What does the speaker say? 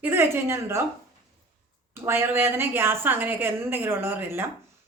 ഇത് കഴിച്ച് കഴിഞ്ഞാലുണ്ടോ വയറുവേദന, ഗ്യാസ് അങ്ങനെയൊക്കെ എന്തെങ്കിലും ഉള്ളവരെല്ലാം.